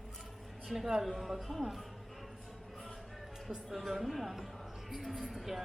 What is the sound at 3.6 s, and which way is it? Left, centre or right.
A woman's voice, centre.